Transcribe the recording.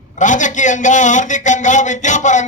రాజకీయంగా, ఆర్థికంగా, విద్యాపరంగా.